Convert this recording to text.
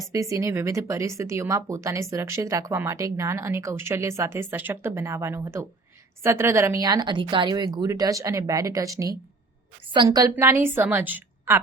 એસપીસીને વિવિધ પરિસ્થિતિઓમાં પોતાને સુરક્ષિત રાખવા માટે જ્ઞાન અને કૌશલ્ય સાથે સશક્ત બનાવવાનો હતો. સત્ર દરમિયાન અધિકારીઓએ ગુડ ટચ અને બેડ ટચની સંકલ્પનાની સમજ.